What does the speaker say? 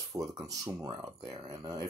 For the consumer out there. And if